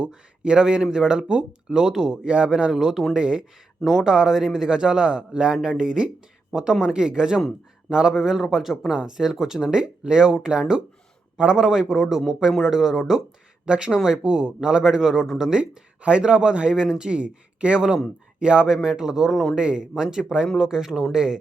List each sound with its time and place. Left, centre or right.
0.1 s speech: centre
2.2 s a man's voice: right
2.7 s speech: centre
3.2 s speech: centre
13.7 s a man's voice: centre
17.7 s speech: centre
19.5 s speech: centre